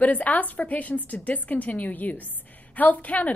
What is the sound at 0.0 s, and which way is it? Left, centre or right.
A woman's voice, left.